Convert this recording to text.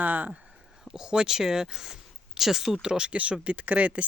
Хоче часу трошки, щоб відкритися.